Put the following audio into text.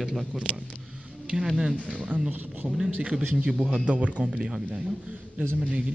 La courbe. كاين عندنا un autre problème, c'est que باش نجيبوها الدور complet هكذايا لازم.